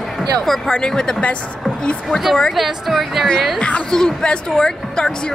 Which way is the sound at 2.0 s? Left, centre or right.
Centre.